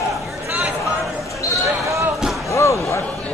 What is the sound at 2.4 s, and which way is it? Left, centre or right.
Slam, left.